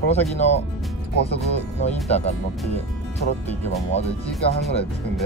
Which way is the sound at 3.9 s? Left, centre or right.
Centre.